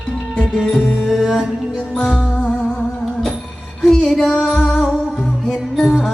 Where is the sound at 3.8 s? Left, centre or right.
Centre.